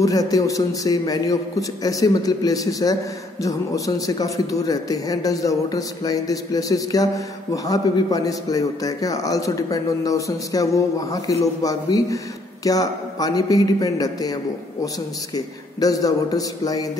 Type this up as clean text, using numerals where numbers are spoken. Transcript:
रहते हैं ओशन से। मैनी ऑफ कुछ ऐसे मतलब प्लेसेस है जो हम ओशन से काफ़ी दूर रहते हैं। Does the water supply in this places, क्या वहाँ पे भी पानी सप्लाई होता है क्या? Also depend on the oceans, क्या वो वहाँ के लोग बाग भी क्या पानी पे ही डिपेंड रहते हैं वो ओशंस के? Does the water supply in